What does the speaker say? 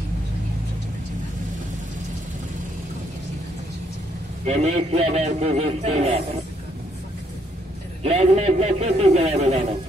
Przemysław Autozystyna. Jak masz naczepę załadowaną?